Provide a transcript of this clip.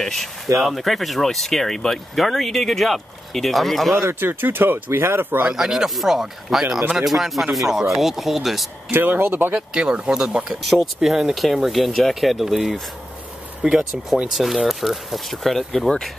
Yeah. The crayfish is really scary, but Gardner, you did a good job. You did a very good job. Well, there are two toads. We had a frog. I need a frog. I'm going to try and find a frog. Hold this. Taylor, hold the bucket. Gaylord, hold the bucket. Schultz behind the camera again. Jack had to leave. We got some points in there for extra credit. Good work.